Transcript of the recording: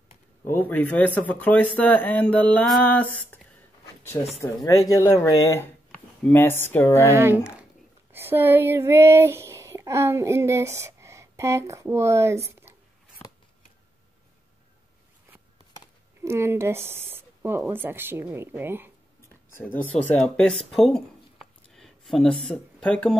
Oh, reverse of a Cloyster, and the last, just a regular rare Masquerain. So the rare in this pack was, and this what was actually really rare. So this was our best pull from the Pokemon.